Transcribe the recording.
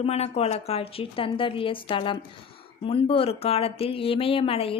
திருமணக்கோலக் காட்சி தந்தருளிய ஸ்தலம். முன்பு ஒரு காலத்தில் இமயமலையில்.